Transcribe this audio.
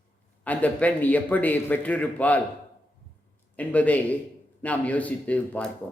அந்த பெண் எப்படி பெற்றிருப்பாள் என்பதை நாம் யோசித்து பார்ப்போம்.